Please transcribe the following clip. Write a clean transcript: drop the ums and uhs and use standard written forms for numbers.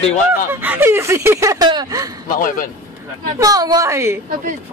Why Mark? He's here. Mark, what happened? Mark, why?